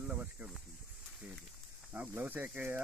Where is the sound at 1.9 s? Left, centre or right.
Right.